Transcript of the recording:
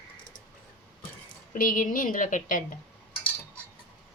ఇప్పుడు ఈ గిన్నె ఇందులో పెట్టేద్దాం.